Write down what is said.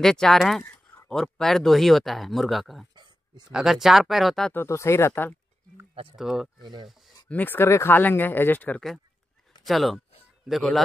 चार हैं और पैर दो ही होता है मुर्गा का। अगर चार पैर होता तो सही रहता। अच्छा, तो मिक्स करके खा लेंगे, एडजस्ट करके। चलो देखो।